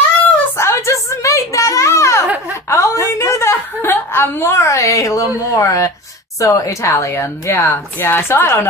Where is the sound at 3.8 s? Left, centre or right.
Left.